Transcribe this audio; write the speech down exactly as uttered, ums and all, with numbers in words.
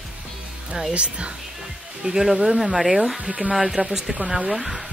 Ahí está. Y yo lo veo y me mareo. He quemado el trapo este con agua.